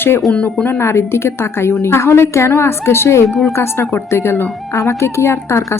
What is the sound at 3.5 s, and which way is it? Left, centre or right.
Speech, left.